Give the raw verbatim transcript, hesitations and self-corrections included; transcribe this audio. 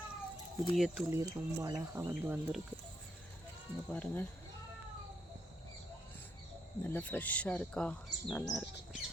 புதிய துளிர் ரொம்ப அழகாக வந்து வந்திருக்கு. இங்கே பாருங்கள், நல்லா ஃப்ரெஷ்ஷாக இருக்கா? நல்லா இருக்குது.